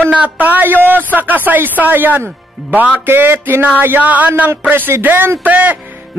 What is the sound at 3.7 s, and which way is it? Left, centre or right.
Speech, right.